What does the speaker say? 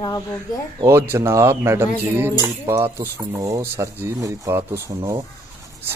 खराब हो गया। ओ जनाब, मैडम जी, मेरी बात तो सुनो, सर जी, मेरी बात तो सुनो।